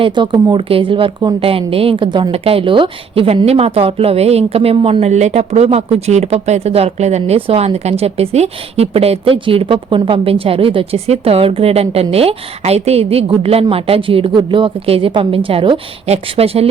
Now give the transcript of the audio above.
అయితే ఒక 3 కేజీల వరకు ఉంటాయండి. ఇంకా దొండకాయలు ఇవన్నీ మా తోటలోవే. ఇంకా మేము మొన్న వెళ్ళేటప్పుడు మాకు జీడిపప్పు అయితే దొరకలేదండి. సో అందుకని చెప్పేసి ఇప్పుడైతే జీడిపప్పు కొని పంపించారు. ఇది వచ్చేసి థర్డ్ గ్రేడ్ అంటండి. అయితే ఇది గుడ్లు అనమాట, జీడిగుడ్లు 1 కేజీ పంపించారు. ఎక్స్పెషల్లీ.